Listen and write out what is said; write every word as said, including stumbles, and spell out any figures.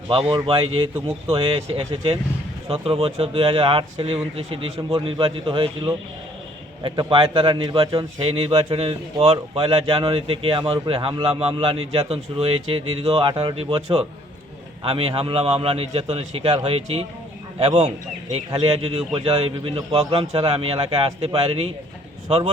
বাবর ভাই যেহেতু মুক্ত হয়ে এসে- এসেছেন, সতেরো বছর দুই হাজার আট সালে উনত্রিশে ডিসেম্বর নির্বাচিত হয়েছিল একটা পায়তারা নির্বাচন। সেই নির্বাচনের পর পয়লা জানুয়ারি থেকে আমার উপরে হামলা, মামলা, নির্যাতন শুরু হয়েছে। দীর্ঘ আঠারোটি বছর আমি হামলা, মামলা, নির্যাতনের শিকার হয়েছি এবং এই খালিয়াজুড়ি উপজেলার বিভিন্ন প্রোগ্রাম ছাড়া আমি এলাকায় আসতে পারিনি। সর্ব।